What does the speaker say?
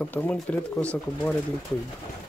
Săptămâni cred că o să coboare din cuib.